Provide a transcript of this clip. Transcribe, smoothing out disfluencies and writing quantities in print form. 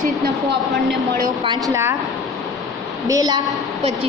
નફો આપણને મળ્યો 5 લાખ 2,25.